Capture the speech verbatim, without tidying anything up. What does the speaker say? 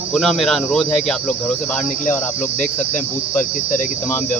पुनः मेरा अनुरोध है कि आप लोग घरों से बाहर निकले और आप लोग देख सकते हैं बूथ पर किस तरह की तमाम।